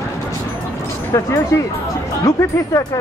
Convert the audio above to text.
자, 지영 씨, 루피 피스 할까요?